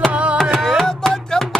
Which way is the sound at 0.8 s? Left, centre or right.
Centre.